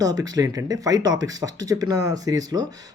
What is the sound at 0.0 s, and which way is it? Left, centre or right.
Speech, centre.